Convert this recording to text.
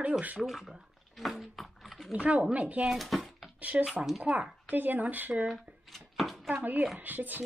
里有15个。你看我们每天吃3块，这些能吃半个月，17。